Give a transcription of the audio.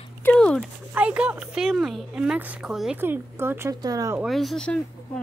Dude, I got family in Mexico. They could go check that out. Where is this in?